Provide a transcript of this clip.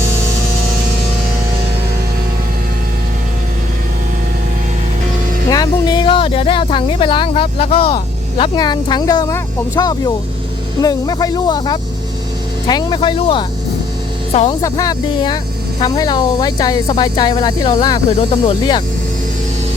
งานพรุ่งนี้ก็เดี๋ยวได้เอาถังนี้ไปล้างครับ แล้วก็รับงานถังเดิมฮะผมชอบอยู่ หนึ่งไม่ค่อยรั่วครับ แท้งไม่ค่อยรั่ว สองสภาพดีฮะทำให้เราไว้ใจสบายใจเวลาที่เราลากเผื่อโดนตำรวจเรียก